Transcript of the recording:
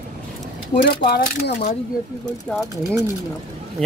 पूरे पार्क में हमारी जैसी कोई चाट है ही नहीं यहाँ पे।